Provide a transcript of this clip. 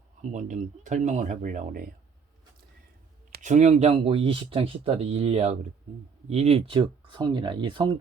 한번 좀 설명을 해보려고 그래요. 중형장구 20장 14절 일야 그랬더니 일 즉 성이라. 이 성.